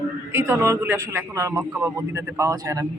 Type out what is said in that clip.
এই তলোয়ারগুলি আসলে এখন আর মক্কা বা মদিনাতে পাওয়া যায় না।